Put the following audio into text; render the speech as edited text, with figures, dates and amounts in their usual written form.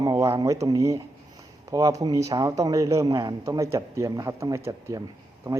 มาวางไว้ตรงนี้ เพราะว่าพรุ่งนี้เช้าต้องได้เริ่มงานต้องได้จัดเตรียมนะครับ ต้องได้จัดเตรียมต้องได้